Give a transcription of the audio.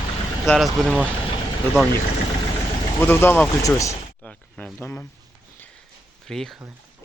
Зараз будемо додому їхати. Буду вдома, включусь. Так, ми вдома. Приїхали.